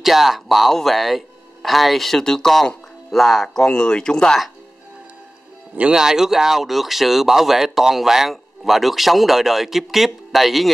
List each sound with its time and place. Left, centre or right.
0.0 s speech: centre
5.8 s speech: centre